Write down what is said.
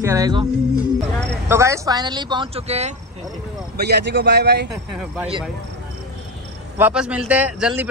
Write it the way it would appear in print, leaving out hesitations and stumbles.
रहेगा। तो guys finally पहुंच चुके हैं। भैया जी को bye bye. Bye bye. वापस मिलते हैं जल्दी।